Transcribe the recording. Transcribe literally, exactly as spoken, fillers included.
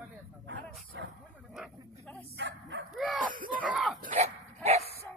Хорошо. Хорошо. Хорошо.